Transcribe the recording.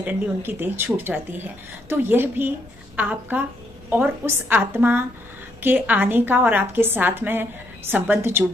Suddenly उनकी देह छूट जाती है। तो यह भी आपका और उस आत्मा के आने का और आपके साथ में संबंध जुड़।